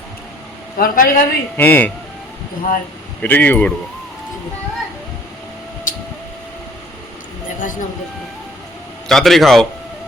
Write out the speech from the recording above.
তরকারি খাবি? হুম। ঝাল। এটা কি করবো? দেখাস না ওদেরকে। তাড়াতাড়ি খাও।